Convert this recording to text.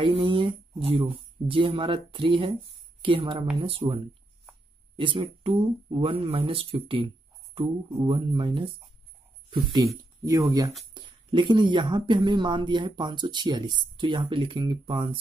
आई नहीं है 0, जे हमारा 3 है, के हमारा -1, इसमें 2 1 -15, 2 1 -15 ये हो गया। लेकिन यहाँ पे हमें मान दिया है 546, तो यहाँ पे लिखेंगे।